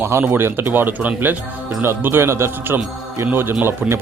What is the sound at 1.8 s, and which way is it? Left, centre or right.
Speech, right.